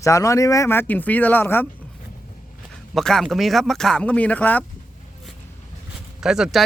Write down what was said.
สาวน้อยนี่แวะมากิ๋นฟรีตลอดครับ มะขามก็มีครับ มะขามก็มีนะครับ ใครสนใจ